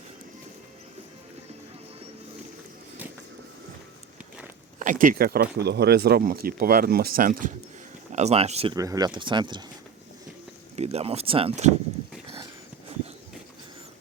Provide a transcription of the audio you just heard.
А кілька кроків до гори зробимо, тоді повернемось в центр. Я знаю, що всі люблять гуляти в центрі. Підемо в центр.